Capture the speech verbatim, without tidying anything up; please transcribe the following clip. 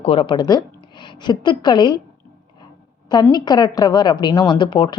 கூறப்படுது. சித்துக்களில் தன்னிகரற்றவர் அப்படின்னு வந்து போற்ற.